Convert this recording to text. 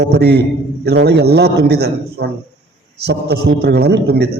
ಪರಿ ಇದರೊಳಗೆ ಎಲ್ಲ ತುಂಬಿದ್ದಾರೆ. ಸಪ್ತ ಸೂತ್ರಗಳನ್ನು ತುಂಬಿದ್ದಾರೆ.